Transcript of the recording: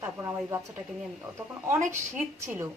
তারপর আমার এই বাচ্চাটাকে নিয়ে তখন অনেক শীত ছিল।